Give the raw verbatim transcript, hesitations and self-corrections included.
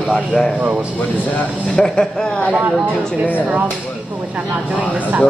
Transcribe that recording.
Like that. Oh, what's, what is that? I got your attention now. For all these people, which I'm not doing this time.